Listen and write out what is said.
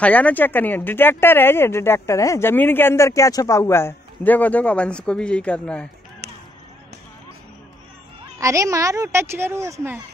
खजाना चेक करनी है, डिटेक्टर है ये, डिटेक्टर है, जमीन के अंदर क्या छुपा हुआ है। देखो देखो, वंश को भी यही करना है। अरे मारो, टच करो उसमें।